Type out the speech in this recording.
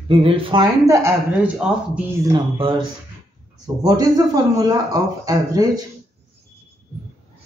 We will find the average of these numbers. So what is the formula of average?